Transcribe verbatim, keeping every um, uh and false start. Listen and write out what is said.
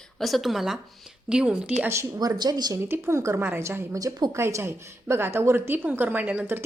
असं तुम्हाला घेऊन ती अशी वरच्या दिशेने ती फुंकर मारायची आहे, म्हणजे फुकायची आहे. बघा, आता वरती फुंकर मारल्यानंतर.